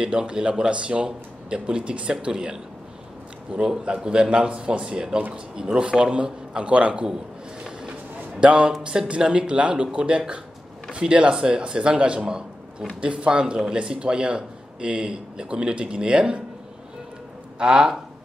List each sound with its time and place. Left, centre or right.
0.0 s a man's voice: right
8.4 s a man's voice: right
17.6 s a man's voice: right